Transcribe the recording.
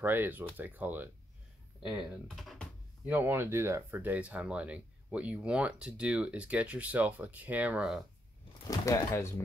Prey is what they call it. And you don't want to do that for daytime lighting. What you want to do is get yourself a camera that has